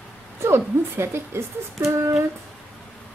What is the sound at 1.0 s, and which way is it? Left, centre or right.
Speech, right.